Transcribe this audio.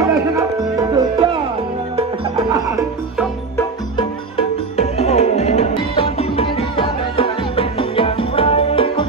เลยนะครับสุดยอด